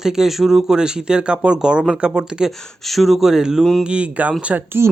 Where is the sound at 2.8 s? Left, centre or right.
Centre.